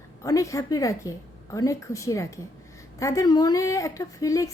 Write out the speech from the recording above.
অনেক হ্যাপি রাখে, অনেক খুশি রাখে। তাদের মনে একটা ফিলিংস।